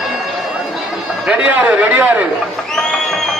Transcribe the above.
ரெடியாரு ரெடியாரு.